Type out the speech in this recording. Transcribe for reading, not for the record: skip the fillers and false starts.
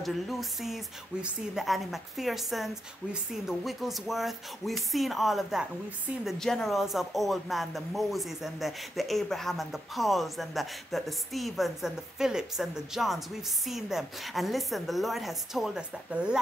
Lucy's, we've seen the Annie McPhersons, we've seen the Wigglesworth, we've seen all of that. And we've seen the generals of old man, the Moses and the Abraham and the Pauls and the Stevens and the Phillips and the Johns. We've seen them. And listen, the Lord has told us that the